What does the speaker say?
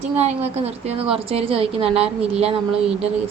കാര്യങ്ങളൊക്കെ നിർത്തിയെന്ന് കുറച്ച് പേര് ചോദിക്കുന്നുണ്ടായിരുന്നു. ഇല്ല, നമ്മൾ വീണ്ടും.